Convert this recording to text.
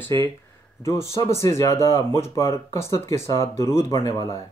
से जो सबसे ज़्यादा मुझ पर कसरत के साथ दरूद पढ़ने वाला है।